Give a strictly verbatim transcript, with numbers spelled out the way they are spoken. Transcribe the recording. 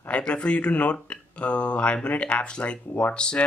I prefer you to not uh, hibernate apps like WhatsApp.